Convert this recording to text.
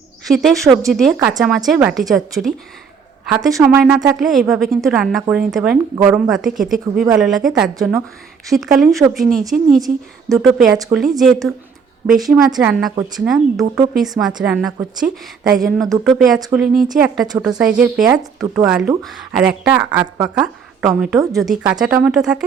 শীতের সবজি দিয়ে কাঁচা মাছের বাটি চচ্চড়ি। হাতে সময় না থাকলে এইভাবে কিন্তু রান্না করে নিতে পারেন। গরম ভাতে খেতে খুবই ভালো লাগে। তার জন্য শীতকালীন সবজি নিয়েছি দুটো পেঁয়াজ কলি। যেহেতু বেশি মাছ রান্না করছি না, দুটো পিস মাছ রান্না করছি, তাই জন্য দুটো পেঁয়াজ কলি নিয়েছি, একটা ছোটো সাইজের পেঁয়াজ, দুটো আলু আর একটা আধ পাকা টমেটো। যদি কাঁচা টমেটো থাকে।